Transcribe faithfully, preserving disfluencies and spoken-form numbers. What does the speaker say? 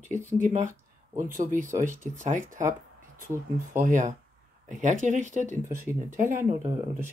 Notizen gemacht und so wie ich es euch gezeigt habe, die Zutaten vorher hergerichtet in verschiedenen Tellern oder, oder.